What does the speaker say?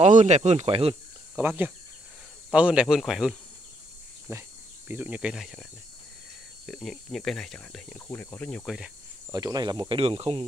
Hơn, đẹp hơn, khỏe hơn các bác nhá. To hơn, đẹp hơn, khỏe hơn. Đây, ví dụ như cây này chẳng hạn này. Ví dụ những cây này chẳng hạn. Đây, những khu này có rất nhiều cây đẹp. Ở chỗ này là một cái đường không.